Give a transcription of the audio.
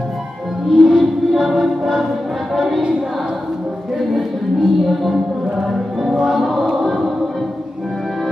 Y me fui la vuelta de Catarina, que me tenía controlar tu amor.